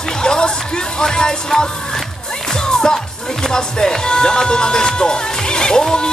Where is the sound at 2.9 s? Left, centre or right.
Left.